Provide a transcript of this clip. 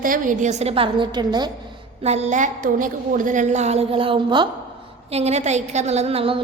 വീഡിയോസിൽ പറഞ്ഞിട്ടുണ്ട്. നല്ല തുണിയൊക്കെ കൂടുതലുള്ള ആളുകളാവുമ്പോൾ എങ്ങനെ തയ്ക്കുക എന്നുള്ളത് നമ്മൾ.